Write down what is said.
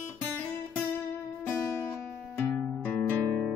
(no speech)